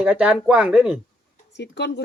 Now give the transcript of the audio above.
อาจารย์กว้างเด้นี่ ศิษย์ก้นกุ